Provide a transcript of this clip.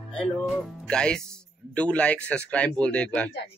Hello guys, do like subscribe बोल दे एक बार।